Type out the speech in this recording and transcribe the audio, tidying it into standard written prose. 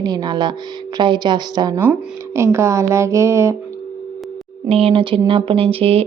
నేను అలా ట్రై చేస్తాను. ఇంకా అలాగే నేను చిన్నప్పటి నుంచి.